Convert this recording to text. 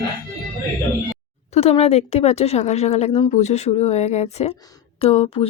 তো তোমরা দেখতে পাচ্ছ সকাল সকাল একদম পুজো শুরু হয়ে গেছে। তো পুজো।